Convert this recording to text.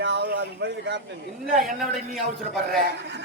அது மாதிரி காட்டணும். என்ன என்னை விட நீ அவசரப்படுற?